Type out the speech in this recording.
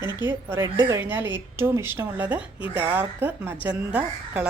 എനിക്ക് റെഡ് കഴിഞ്ഞാൽ ഏറ്റവും ഇഷ്ടമുള്ളത് ഈ ഡാർക്ക് മജന്ത.